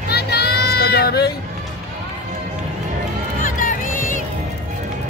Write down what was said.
Let's go, Darby. Come on, Darby!